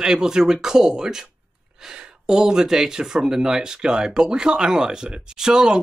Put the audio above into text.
Able to record all the data from the night sky, but we can't analyze it. So along